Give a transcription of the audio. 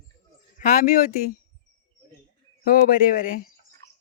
हा, मी होती. हो, बरे बरे.